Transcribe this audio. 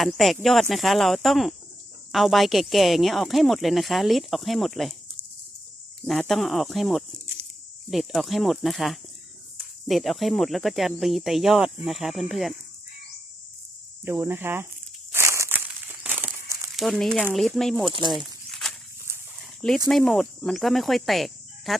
แตกยอดนะคะ เราต้อง เอาใบแก่ๆอย่างเงี้ยออกให้หมดเลยนะคะลิดออกให้หมดเลย นะต้องออกให้หมด เด็ดออกให้หมดนะคะ เด็ดออกให้หมดแล้วก็จะมีแต่ยอดนะคะ เพื่อนๆ ดูนะคะ ต้นนี้ยังลิดไม่หมดเลย ลิดไม่หมดมันก็ไม่ค่อยแตก ถ้า